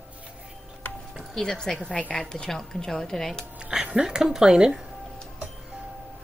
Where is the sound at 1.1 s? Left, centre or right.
Centre.